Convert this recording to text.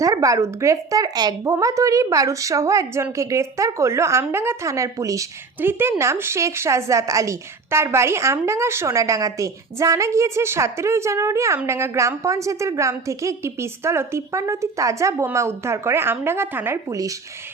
বারুদ গ্রেফতার এক। বোমা তৈরি বারুদ সহ একজনকে গ্রেফতার করল আমডাঙ্গা থানার পুলিশ। ধৃতের নাম শেখ শাহজাদ আলী, তার বাড়ি আমডাঙ্গা সোনাডাঙ্গাতে। জানা গিয়েছে, 17ই জানুয়ারি আমডাঙ্গা গ্রাম পঞ্চায়েতের গ্রাম থেকে একটি পিস্তল ও 53টি তাজা বোমা উদ্ধার করে আমডাঙ্গা থানার পুলিশ।